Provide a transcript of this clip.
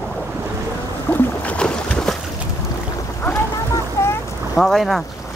Okay na, Master? Okay na.